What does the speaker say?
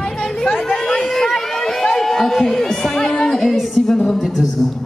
Ok, Simon et Steven, remontez 2 secondes.